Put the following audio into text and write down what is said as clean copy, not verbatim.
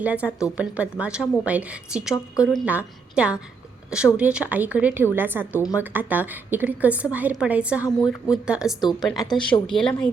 जातो, पण पद्माचा mobile switch off करून ना त्या शौर्याच्या आईकडे ठेवला जातो. मग आता इकडे कसं बाहेर पडायचं हा मूळ मुद्दा असतो. पण आता शौर्याला माहिती.